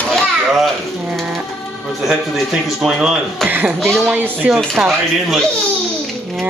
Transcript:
My God. Yeah. What the heck do they think is going on? They don't want you to steal stuff. Tied in like. Yeah.